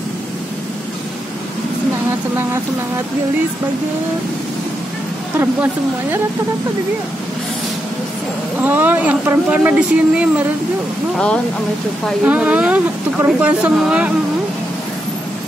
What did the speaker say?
Semangat, semangat, semangat, gelis banget. Perempuan semuanya rata-rata di dia. Oh, yang perempuan mah di sini menurut Bu. Oh, ame itu Pak ieu. Itu perempuan semua.